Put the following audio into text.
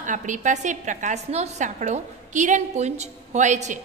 આપણી પાસે પ્રકાશનો સાંકડો કિરણપુંજ હોય છે.